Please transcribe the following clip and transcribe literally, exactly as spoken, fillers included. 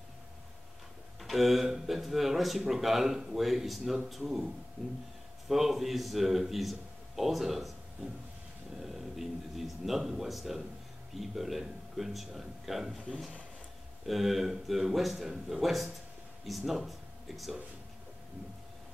Uh, but the reciprocal way is not true. For these, uh, these others, uh, these non-Western people and culture and countries, uh, the Western, the West is not exotic.